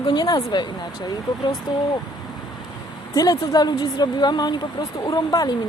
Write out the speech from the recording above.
Nie nazwę inaczej. I po prostu tyle, co dla ludzi zrobiłam, a oni po prostu urąbali mi.